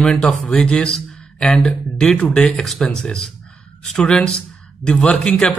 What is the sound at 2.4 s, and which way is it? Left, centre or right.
Speech, centre.